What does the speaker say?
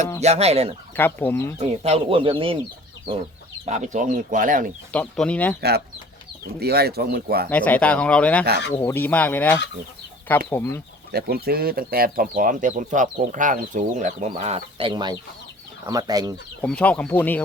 ยังให้เลยนะ ครับผม นี่ถ้าอ้วนแบบนี้โอ้ปาไป20,000กว่าแล้วนี่ ตัวนี้นะ ครับ ผมตีไว้20,000กว่า ในสายตาของเราเลยนะ ครับ โอ้โหดีมากเลยนะ ครับผม แต่ผมซื้อตั้งแต่ผอมๆแต่ผมชอบโครงสร้างมันสูงแหละผมมาแต่งใหม่เอามาแต่ง ผมชอบคำพูดนี้ครับ